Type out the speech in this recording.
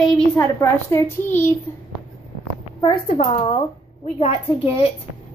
Babies how to brush their teeth. First of all, we got to get